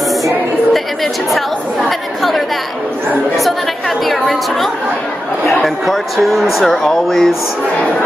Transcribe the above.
The image itself, and then color that. So then I had the original. And cartoons are always